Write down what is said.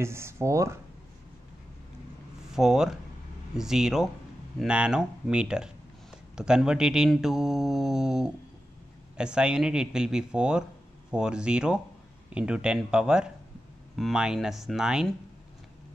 This is 440 nanometer. To convert it into SI unit, it will be 440 into 10 power minus 9.